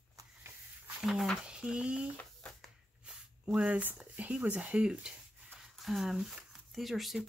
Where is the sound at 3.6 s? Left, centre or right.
Right.